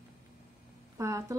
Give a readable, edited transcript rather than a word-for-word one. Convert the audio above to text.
فطلع.